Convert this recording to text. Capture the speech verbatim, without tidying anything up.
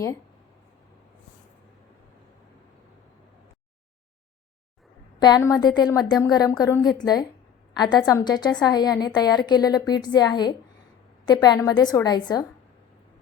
पॅनमध्ये तेल मध्यम गरम करून घेतलं आहे. आता चमच्याच्या सहाय्याने तयार केलेलं पीठ जे आहे ते पॅनमध्ये सोडायचं.